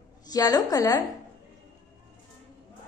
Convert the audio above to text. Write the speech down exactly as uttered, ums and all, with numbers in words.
Yellow color.